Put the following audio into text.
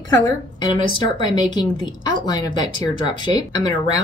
Color, and I'm going to start by making the outline of that teardrop shape. I'm going to round